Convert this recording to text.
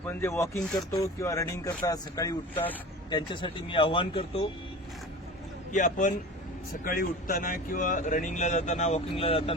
आपण जे वॉकिंग करतो किंवा रनिंग करतात, सकाळी उठतात, त्यांच्यासाठी मी आव्हान करतो की आपण सकाळी उठताना किंवा रनिंगला जाताना, वॉकिंगला जाताना.